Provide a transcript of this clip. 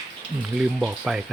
ลืมบอกไป